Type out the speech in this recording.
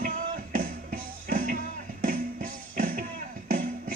(no speech)